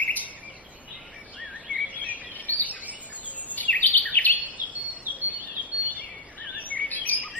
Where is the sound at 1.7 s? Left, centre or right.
Left.